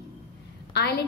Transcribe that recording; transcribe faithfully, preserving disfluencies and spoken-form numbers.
Eyelid.